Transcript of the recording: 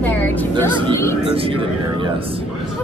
There. Do you feel heat? There's heat in here, yes.